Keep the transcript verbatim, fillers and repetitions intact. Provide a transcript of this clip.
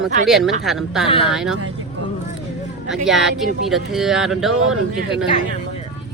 มันทุเรียนมันขาดน้ำตาลหลายเนาะ อายากินปีละเทือโดนๆกินเทื่อนึง.